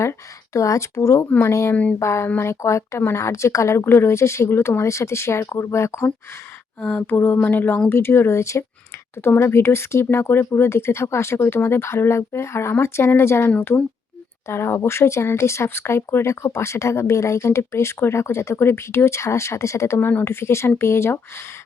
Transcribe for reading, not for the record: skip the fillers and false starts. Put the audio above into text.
তো আজ পুরো মানে বা মানে কয়েকটা মানে আর যে কালারগুলো রয়েছে সেগুলো তোমাদের সাথে শেয়ার করব এখন। পুরো মানে লং ভিডিও রয়েছে, তো তোমরা ভিডিও স্কিপ না করে পুরো দেখতে থাকো, আশা করি তোমাদের ভালো লাগবে। আর আমার চ্যানেলে যারা নতুন তারা অবশ্যই চ্যানেলটি সাবস্ক্রাইব করে রাখো, পাশে থাকা বেল আইকনটি প্রেস করে রাখো, যাতে করে ভিডিও ছাড়ার সাথে সাথে তোমরা নোটিফিকেশান পেয়ে যাও।